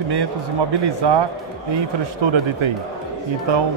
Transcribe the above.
Investimentos e mobilizar em infraestrutura de TI. Então,